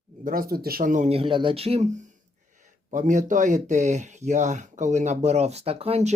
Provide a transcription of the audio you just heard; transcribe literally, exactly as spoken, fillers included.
Здравствуйте, шановні глядачі. Пам'ятаєте, я коли набирав стаканчик,